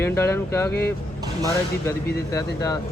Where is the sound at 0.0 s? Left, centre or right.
Centre.